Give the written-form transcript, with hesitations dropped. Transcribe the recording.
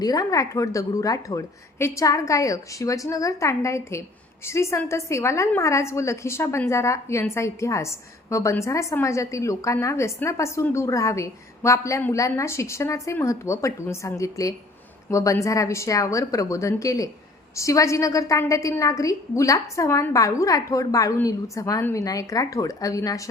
बळीराम राठोड, दगडू राठोड हे चार गायक शिवाजीनगर तांडा येथे श्री संत सेवालाल महाराज व लखीशा बंजारा यांचा इतिहास व बंजारा समाजातील लोकांना व्यसनापासून दूर राहावे व आपल्या मुलांना शिक्षणाचे महत्त्व पटवून सांगितले व बंजारा विषयावर प्रबोधन केले. शिवाजीनगर तांड्यातील नागरिक गुलाब चव्हाण, बाळू राठोड, बाळू निलू चव्हाण, विनायक राठोड, अविनाश.